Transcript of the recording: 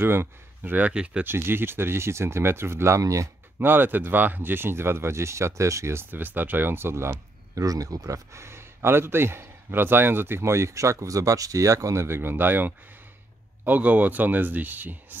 Że jakieś te 30-40 cm dla mnie, no ale te 2,10, 2,20 też jest wystarczająco dla różnych upraw. Ale tutaj wracając do tych moich krzaków, zobaczcie, jak one wyglądają, ogołocone z liści.